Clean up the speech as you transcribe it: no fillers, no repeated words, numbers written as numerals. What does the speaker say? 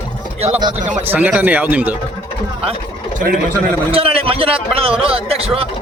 ಎಲ್ಲ ಪತ್ರಿಕಾ ಮಾಧ್ಯಮ. ಸಂಘಟನೆ ಯಾವ್ದು ನಿಮ್ಮದು? ಹುಚ್ಚನಹಳ್ಳಿ ಮಂಜುನಾಥ್ ಬಣದವರು ಅಧ್ಯಕ್ಷರು.